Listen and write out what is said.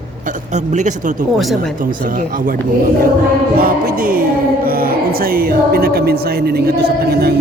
Balik ka sa to Oo, saban. Tong sa Sige. award mo, ma'am. Pwede unsay pinakamensahe nini ngadto sa tanganang.